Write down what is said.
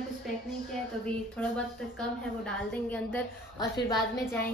कुछ पैक नहीं किया है तो अभी थोड़ा बहुत कम है, वो डाल देंगे अंदर और फिर बाद में जाएंगे।